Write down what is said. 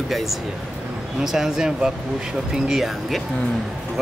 Guys here. Musanze nva ku shopping yange.